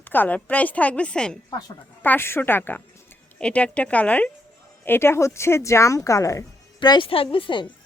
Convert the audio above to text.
Colour, price থাকবে same. 500 টাকা। 500 টাকা। এটা একটা কালার, এটা হচ্ছে জাম কালার, প্রাইস থাকবে সেম।